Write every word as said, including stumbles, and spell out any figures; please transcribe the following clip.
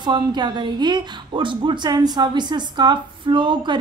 Firm क्या करेगी, उस goods and services का फ्लो।